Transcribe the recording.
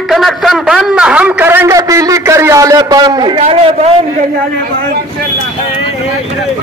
Connection बंद, हम करेंगे बिजली कार्यालय बंद। कार्यालय बंद, कार्यालय बंद।